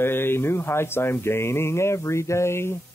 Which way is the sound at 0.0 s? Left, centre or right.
Left.